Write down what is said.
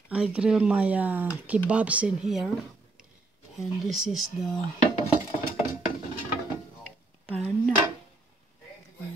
I grill my kebabs in here, and this is the pan.